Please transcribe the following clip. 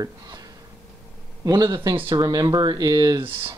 One of the things to remember is